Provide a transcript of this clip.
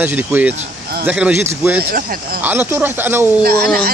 اجي الكويت. ذاك لما جيت الكويت رحت. على طول رحت أنا. لا أنا.